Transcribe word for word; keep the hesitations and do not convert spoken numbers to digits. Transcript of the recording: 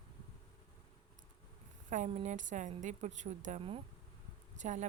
Five minutes అయింది, ఇప్పుడు చూద్దాము. చాలా.